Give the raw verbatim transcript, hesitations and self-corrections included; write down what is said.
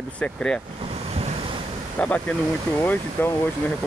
Do secreto. Tá batendo muito hoje, então hoje não recomendo.